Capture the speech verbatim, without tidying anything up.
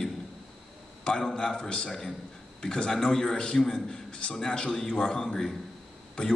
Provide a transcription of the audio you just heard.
Bite on that for a second, because I know you're a human, so naturally you are hungry. But you